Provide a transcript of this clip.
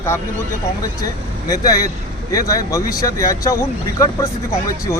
कारणीभूत हे काँग्रेसचे नेते आहेत, हेच आहे. भविष्यात याच्याहून बिकट परिस्थिती काँग्रेसची होईल.